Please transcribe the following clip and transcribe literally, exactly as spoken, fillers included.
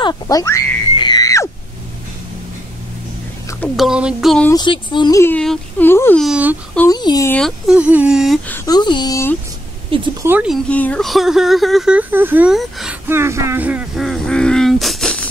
Like, I'm gonna go six one, yeah. Mm-hmm. Oh yeah. Mm-hmm. Oh yeah. It's a party in here.